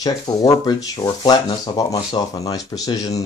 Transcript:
Check for warpage or flatness. I bought myself a nice precision